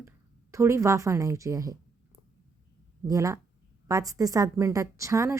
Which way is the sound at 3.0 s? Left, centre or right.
Centre.